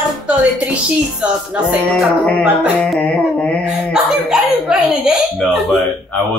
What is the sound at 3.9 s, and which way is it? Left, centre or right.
Speech, centre.